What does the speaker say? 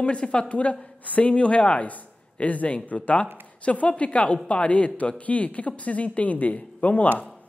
E-commerce fatura 100 mil reais. Exemplo, tá? Se eu for aplicar o Pareto aqui, o que que eu preciso entender? Vamos lá.